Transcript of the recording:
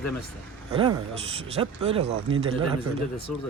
Mesleği. Öyle mi? Hep böyle zaten. Liderler hep öyle. Dedemizin dedesi orada.